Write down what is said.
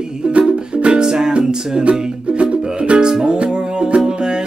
It's Anthony, but it's more or less.